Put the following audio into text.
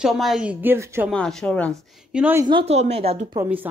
Chioma, he gave Chioma assurance. You know, it's not all men that do promise.